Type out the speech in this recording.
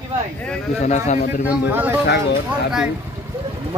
পিছনে আছে আমাদের বন্ধু সাগর, হাবিব।